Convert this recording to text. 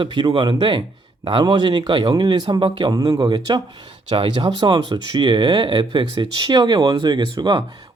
B로 가는데 나머지니까 0, 1, 2, 3밖에 없는 거겠죠? 자, 이제 합성함수 G의 fx의 치역의 원소의 개수가